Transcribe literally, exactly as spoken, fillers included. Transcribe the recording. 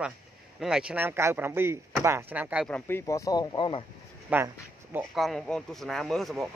បាទហ្នឹងហើយឆ្នាំកៅសិបប្រាំពីរបាទឆ្នាំកៅសិបប្រាំពីរពណ៌សបងប្អូនបាទបាទសបកកង់បងប្អូនទស្សនាមើលសបក។